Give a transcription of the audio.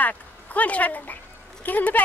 Go on, Trek. Get in the back.